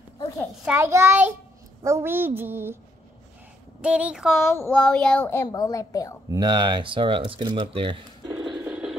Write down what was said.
Okay, Shy Guy, Luigi, Diddy Kong, Wario, and Bullet Bill. Nice. All right, let's get them up there.